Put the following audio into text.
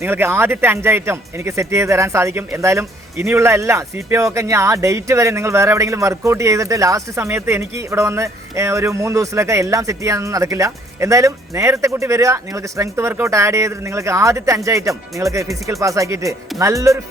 നിങ്ങൾക്ക് ആദ്യത്തെ 5 ഐറ്റം എനിക്ക് സെറ്റ് ചെയ്ത് തരാൻ സാധിക്കും. എന്തായാലും ഇനിയുള്ള എല്ലാ CPO ഒക്കെ ഇനി ആ ഡേറ്റ് വരെ നിങ്ങൾ വേറെ എവിടെയെങ്കിലും വർക്കൗട്ട് ചെയ്തിട്ട് ലാസ്റ്റ് സമയത്ത് എനിക്ക് ഇവിടെ വന്ന് ഒരു 3 ദിവസത്തിലൊക്കെ എല്ലാം സെറ്റ് ചെയ്യാനൊന്നും നടക്കില്ല. എന്തായാലും നേരത്തെ കൂട്ടി വരിക. നിങ്ങൾക്ക് strength workout add ചെയ്തിട്ട് നിങ്ങൾക്ക് ആദ്യത്തെ 5 ഐറ്റം നിങ്ങൾക്ക് ഫിസിക്കൽ പാസ്സാക്കിയിട്ട് നല്ലൊരു